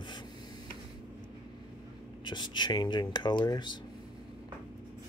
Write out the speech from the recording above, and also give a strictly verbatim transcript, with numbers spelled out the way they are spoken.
Just changing colors.